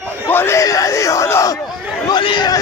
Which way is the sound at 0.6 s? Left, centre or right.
Left.